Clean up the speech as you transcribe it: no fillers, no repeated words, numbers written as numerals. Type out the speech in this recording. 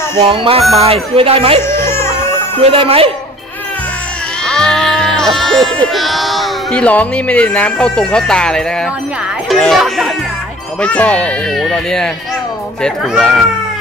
ฟองมากมายช่วยได้ไหม ช่วยได้ไหม ที่ร้องนี่ไม่ได้น้ำเข้าตรงเข้าตาเลยนะ นอนหงาย เขาไม่ชอบโอ้โหตอนนี้ เช็ดหัว